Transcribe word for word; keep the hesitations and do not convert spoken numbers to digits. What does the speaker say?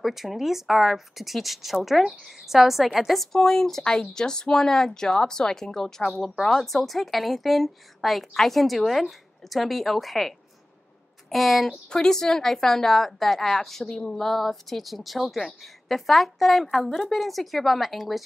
Opportunities are to teach children. So I was like, at this point, I just want a job so I can go travel abroad. So I'll take anything. Like, I can do it. It's gonna be okay. And pretty soon I found out that I actually love teaching children. The fact that I'm a little bit insecure about my English.